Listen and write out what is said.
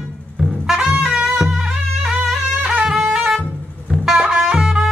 (no speech)